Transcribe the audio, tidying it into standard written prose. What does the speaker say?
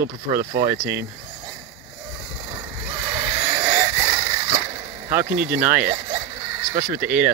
Prefer the Feuertime. How can you deny it? Especially with the 8S